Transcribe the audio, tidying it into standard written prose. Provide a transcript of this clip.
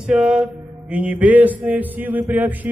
И небесные силы приобщи.